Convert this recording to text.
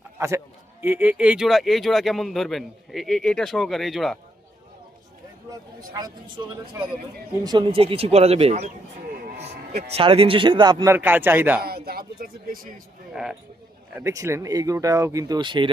আচ্ছা, এই জোড়া কেমন ধরবেন? এটা সহকারে এই জোড়া 300 নিচে কিছু করা যাবে? 350, সেটা তো আপনার চাহিদা। দেখছিলেন এই গরুটাও কিন্তু সেই।